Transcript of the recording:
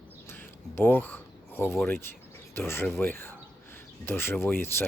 Бог говорить до живих, до живої церкви.